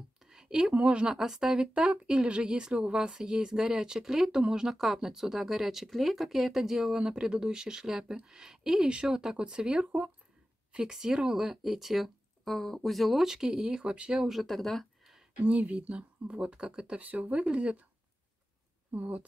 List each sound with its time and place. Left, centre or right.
0.2 s a woman's voice: centre
1.1 s speech: centre
1.7 s speech: right; by 13.2 s centre
13.2 s speech: centre
14.4 s speech: centre
15.4 s speech: right
17.0 s speech: right
18.9 s speech: right